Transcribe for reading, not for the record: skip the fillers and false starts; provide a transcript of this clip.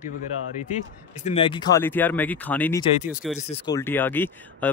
वगैरह आ रही थी, इसने मैगी खा ली थी यार, मैगी खानी नहीं चाहिए थी, उसकी वजह से इसको उल्टी आ गई।